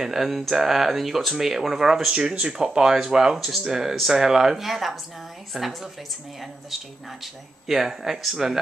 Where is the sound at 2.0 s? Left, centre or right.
Right.